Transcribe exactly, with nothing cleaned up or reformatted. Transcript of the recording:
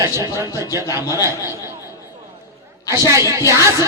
असेपर्यंत जग अमर आहे. अशा इतिहास.